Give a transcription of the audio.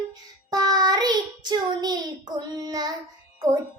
പാറിച്ചു നിൽക്കുന്ന.